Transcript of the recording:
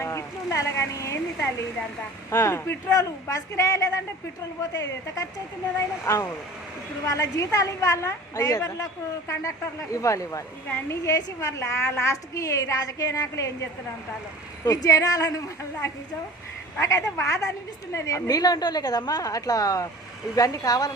ఇట్లు ఉండాలి కానీ ఏంది తల్లి ఇదంతా? ఇప్పుడు పెట్రోల్ బస్ కిరాయి లేదంటే పెట్రోల్ పోతే ఎంత ఖర్చు అవుతున్నది అయినా. అవును. ఇప్పుడు వాళ్ళ జీతాలు ఇవ్వాలా డ్రైవర్లకు, కండక్టర్లకు? ఇవ్వాలి ఇవ్వాలి. ఇవన్నీ చేసి మళ్ళీ లాస్ట్కి రాజకీయ నాయకులు ఏం చేస్తున్నారు అంటారు ఈ జనాలను. మళ్ళా నిజం నాకైతే బాధ అనిపిస్తున్నది. మీలాంటి వాళ్ళే కదమ్మా అట్లా ఇవన్నీ కావాలని.